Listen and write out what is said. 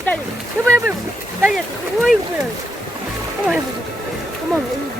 여보, 여보, 여보. 난리 났어. 어이구, 뭐야. 어머, 여보, 어머, 어머.